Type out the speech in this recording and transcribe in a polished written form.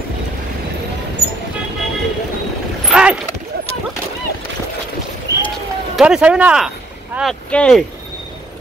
Hey! Gari sabi na. Okay.